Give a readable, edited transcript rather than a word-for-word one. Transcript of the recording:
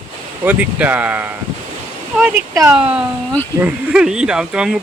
ওদিকটা। ওদিকটা। এই রাম, তোমার মুখ।